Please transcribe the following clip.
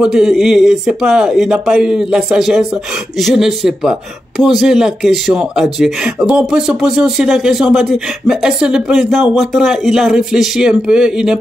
Il n'a pas eu la sagesse, je ne sais pas. Posez la question à Dieu. Bon, on peut se poser aussi la question, on va dire, mais est-ce que le président Ouattara, il a réfléchi un peu, il n'est